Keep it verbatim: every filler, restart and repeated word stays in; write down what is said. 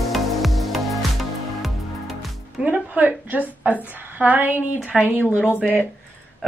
I'm gonna put just a tiny, tiny little bit